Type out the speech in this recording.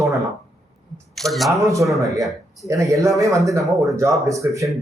தோணலாம். பட் நாங்களும் சொல்லணும் இல்லையா? ஏன்னா எல்லாமே வந்து நம்ம ஒரு ஜாப் டிஸ்கிரிப்ஷன்.